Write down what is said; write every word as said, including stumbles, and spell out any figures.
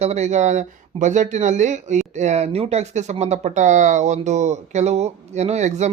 ಯಾಕಂದರೆ ಈಗ ಬಜೆಟಿನಲ್ಲಿ ಈ ನ್ಯೂ ಟ್ಯಾಕ್ಸ್ಗೆ ಸಂಬಂಧಪಟ್ಟ ಒಂದು ಕೆಲವು ಏನು ಎಕ್ಸಾಮ್.